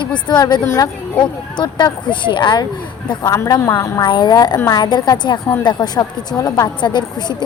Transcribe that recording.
বুঝতে পারবে তোমরা কতটা খুশি। আর দেখো আমরা মায়েদের কাছে এখন দেখো সব কিছু হলো বাচ্চাদের খুশিতে।